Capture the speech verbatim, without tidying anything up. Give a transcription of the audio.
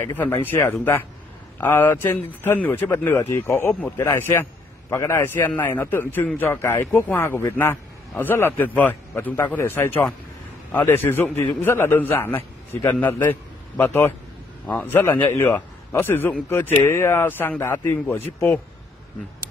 Cái phần bánh xe của chúng ta, à, trên thân của chiếc bật lửa thì có ốp một cái đài sen, và cái đài sen này nó tượng trưng cho cái quốc hoa của Việt Nam, nó rất là tuyệt vời và chúng ta có thể xoay tròn. À, để sử dụng thì cũng rất là đơn giản này, chỉ cần lật lên bật thôi. Đó, rất là nhạy lửa. Nó sử dụng cơ chế xăng đá tim của Zippo. Ừ.